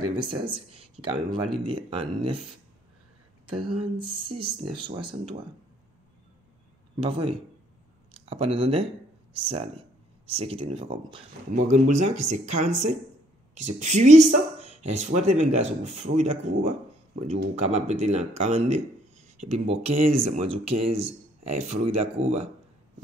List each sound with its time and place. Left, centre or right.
0.2 s speech: centre
3.4 s speech: centre
7.0 s speech: centre